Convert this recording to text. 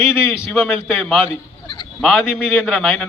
మీది శివం వెళ్తే మాది, మాది మీదేంద్ర నాయన.